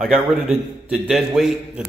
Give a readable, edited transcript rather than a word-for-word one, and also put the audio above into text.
I got rid of the dead weight, the